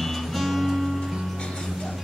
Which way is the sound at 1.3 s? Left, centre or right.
Left.